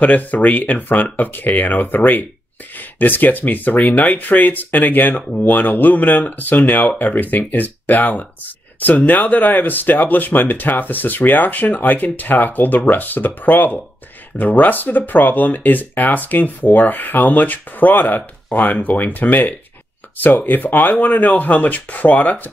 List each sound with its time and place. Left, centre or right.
0.0 s speech: left